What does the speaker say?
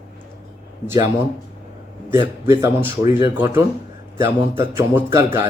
যেমন দেখবে তেমন শরীরের গঠন, তেমন তার চমৎকার গায়ে।